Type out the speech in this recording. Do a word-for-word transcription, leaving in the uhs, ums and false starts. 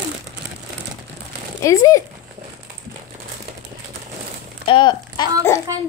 Is it? Uh, Um, I kind